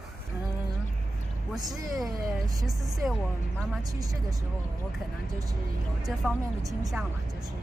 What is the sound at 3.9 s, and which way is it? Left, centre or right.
Speech, centre.